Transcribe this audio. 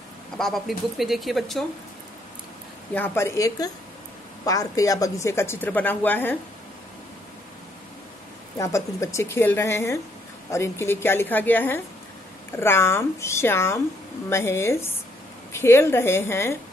अब आप अपनी बुक में देखिए बच्चों, यहाँ पर एक पार्क या बगीचे का चित्र बना हुआ है। यहाँ पर कुछ बच्चे खेल रहे हैं और इनके लिए क्या लिखा गया है, राम, श्याम, महेश खेल रहे हैं।